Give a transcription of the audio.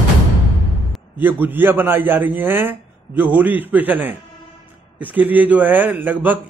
ये गुजिया बनाई जा रही हैं जो होली स्पेशल हैं। इसके लिए जो है लगभग